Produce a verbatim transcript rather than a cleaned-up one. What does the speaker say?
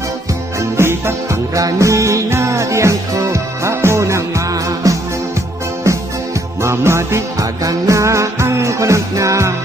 Andi ba ang rani na diang ko kaonanga. Mama di agana ang konang na.